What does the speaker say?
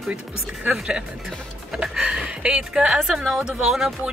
Които пускаха времето. И така, аз съм много доволна.